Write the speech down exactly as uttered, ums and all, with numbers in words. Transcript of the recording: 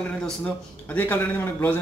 అనేది వస్తుందో అదే కలర్ అనేది మనకి బ్లౌజ్.